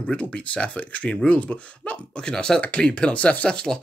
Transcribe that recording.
Riddle beat Seth at Extreme Rules, but not, you know, I said a clean pin on Seth. Seth's